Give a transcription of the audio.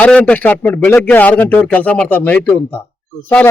6 ಗಂಟೆ ಸ್ಟಾರ್ಟ್ ಮಾಡಿ ಬೆಳಗ್ಗೆ 6 ಗಂಟೆವರೆಗೆ ಕೆಲಸ ಮಾಡ್ತಾರೆ ನೈಟು ಅಂತ ಸರ್.